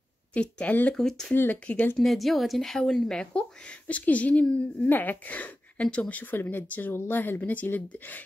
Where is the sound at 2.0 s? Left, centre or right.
Centre.